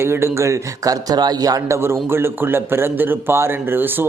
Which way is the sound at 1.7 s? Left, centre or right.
Right.